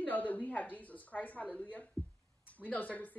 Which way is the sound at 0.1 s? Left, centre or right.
Left.